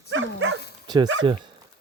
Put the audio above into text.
Cheers, cheers.